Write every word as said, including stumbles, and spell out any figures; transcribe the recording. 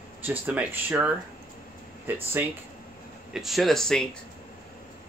Just to make sure, hit sync. It should have synced.